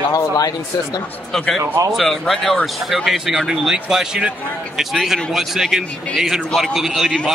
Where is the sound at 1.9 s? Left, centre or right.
Centre.